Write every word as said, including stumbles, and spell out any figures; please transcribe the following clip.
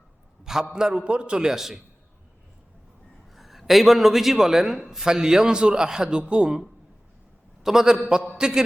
ভাবনার উপর চলে আসে। এইবার নবীজি বলেন, ফালিয়ানজুর আহাদুকুম, তোমাদের প্রত্যেকের।